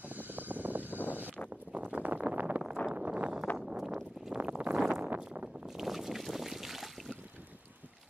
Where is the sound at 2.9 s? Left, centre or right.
Right; by 4.4 s centre.